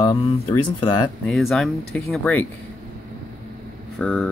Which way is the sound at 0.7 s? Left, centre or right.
Centre.